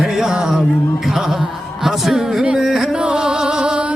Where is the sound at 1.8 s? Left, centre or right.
Centre.